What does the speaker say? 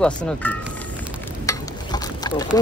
はスヌーピーです。